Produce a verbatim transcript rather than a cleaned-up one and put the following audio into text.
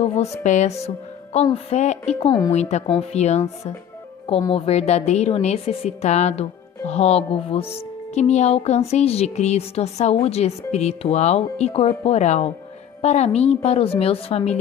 Eu vos peço, com fé e com muita confiança, como verdadeiro necessitado, rogo-vos que me alcanceis de Cristo a saúde espiritual e corporal, para mim e para os meus familiares.